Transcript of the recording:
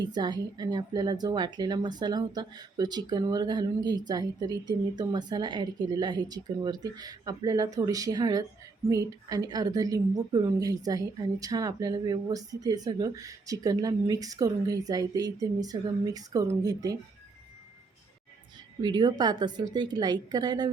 घ्यायचा आहे आणि आपल्याला जो वाटलेला मसाला होता तो चिकनवर घालून घ्यायचा आहे. तर इथे मी तो मसाला ॲड केलेला आहे चिकनवरती. आपल्याला थोडीशी हळद, मीठ आणि अर्ध लिंबू पिळून घ्यायचं आहे आणि छान आपल्याला व्यवस्थित हे सगळं चिकनला मिक्स करून घ्यायचं आहे. ते इथे मी सगळं मिक्स करून घेते. व्हिडिओ पाहत असेल तर एक लाईक करायला.